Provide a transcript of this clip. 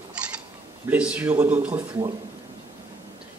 Blessure d'autrefois.